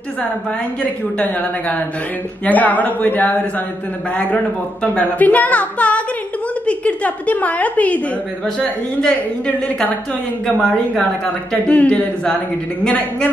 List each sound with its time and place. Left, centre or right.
1.1 s a woman's voice: centre
10.4 s a woman's voice: centre
11.2 s a woman's voice: centre